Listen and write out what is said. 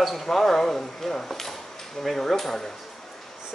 Tomorrow, then, you know, we're making real progress.